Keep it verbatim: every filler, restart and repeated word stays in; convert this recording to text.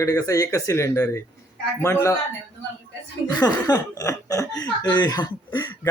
कसं एकच सिलेंडर आहे. म्हटलं- काकी बोलला नाही, तुम्हाला काय सांगू? ए,